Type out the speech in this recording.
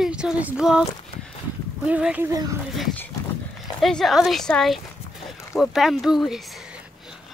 Into this vlog, we already been on adventure. There's the other side where bamboo is.